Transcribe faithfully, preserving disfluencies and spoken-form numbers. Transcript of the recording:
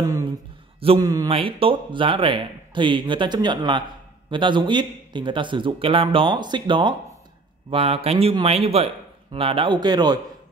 Dùng máy tốt giá rẻ thì người ta chấp nhận là người ta dùng ít thì người ta sử dụng cái lam đó, xích đó, và cái như máy như vậy là đã ok rồi.